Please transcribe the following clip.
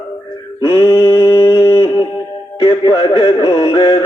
के पग घुंघरू।